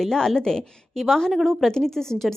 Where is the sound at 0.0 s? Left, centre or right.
Centre.